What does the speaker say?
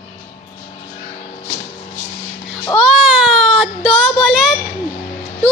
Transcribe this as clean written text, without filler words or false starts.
ओ 2 বলে।